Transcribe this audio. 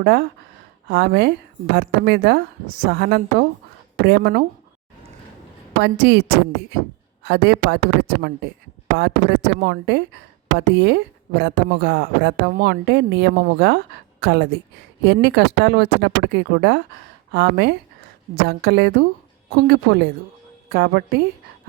కూడా ఆమె భర్త మీద సహనంతో ప్రేమను పంచి ఇచ్చింది. అదే పాతివ్రత్యం అంటే. పాతివ్రత్యము అంటే పతియే వ్రతముగా, వ్రతము అంటే నియమముగా కలది. ఎన్ని కష్టాలు వచ్చినప్పటికీ కూడా ఆమె జంకలేదు, కుంగిపోలేదు. కాబట్టి.